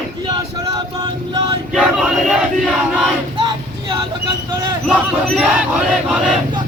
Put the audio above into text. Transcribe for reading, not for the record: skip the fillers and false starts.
জিয়া সারা বাংলায়। কে বলে রে জিয়া নাই? এক জিয়া লোকান্তরে, লক্ষ জিয়া ঘরে ঘরে।